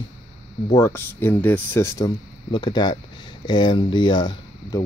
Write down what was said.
Works in this system. Look at that. And the